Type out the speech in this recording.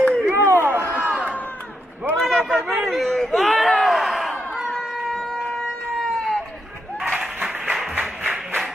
¡Gora San Fermín!